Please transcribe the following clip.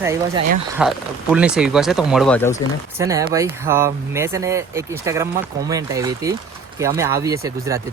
આવ્યા છે અહીંયા, પુલ નીચે ઊભા છે, તો મળવા જાવ છે ને. છે ને ભાઈ, મેં છે ને એક ઇન્સ્ટાગ્રામમાં કોમેન્ટ આવી હતી કે અમે આવીએ છીએ ગુજરાતી.